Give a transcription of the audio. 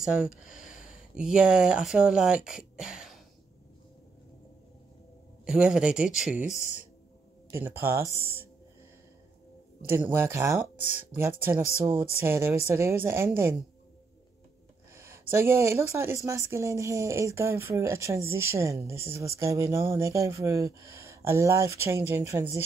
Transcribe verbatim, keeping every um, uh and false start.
So, yeah, I feel like whoever they did choose in the past didn't work out. We have the Ten of Swords here. There is, so there is an ending. So yeah, it looks like this masculine here is going through a transition. This is what's going on. They're going through a life-changing transition.